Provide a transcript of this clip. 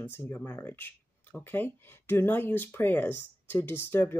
In your marriage. Okay? Do not use prayers to disturb your